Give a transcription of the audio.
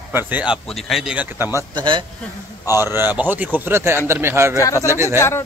पर से आपको दिखाई देगा कितना मस्त है और बहुत ही खूबसूरत है। अंदर में हर फैसिलिटीज है।